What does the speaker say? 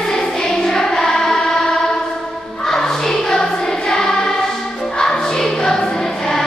There's danger about. Up she goes in a dash, up she goes in a dash.